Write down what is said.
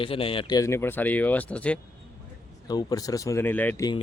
છે ને અહીંયા સ્ટેજની પણ સારી વ્યવસ્થા છે. તો ઉપર સરસ મજાની લાઇટિંગ.